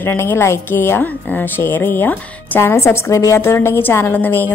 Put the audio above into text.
ഉണ്ടെങ്കിൽ ലൈക്ക് ചെയ്യുക, ഷെയർ ചെയ്യുക. ചാനൽ സബ്സ്ക്രൈബ് ചെയ്യാത്തവരുണ്ടെങ്കിൽ ചാനലൊന്ന് വേഗം